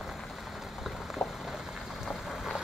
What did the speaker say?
(no speech)